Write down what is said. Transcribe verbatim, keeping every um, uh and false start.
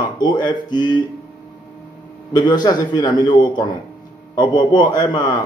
O F K, baabi ɔhyɛ ase fi na mi ne wo kɔ no, ɔbɔ bɔɔl ɛma.